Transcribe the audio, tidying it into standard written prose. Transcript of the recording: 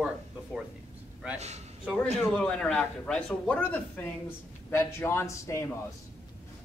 The four themes, right? So we're gonna do a little interactive, right? So what are the things that John Stamos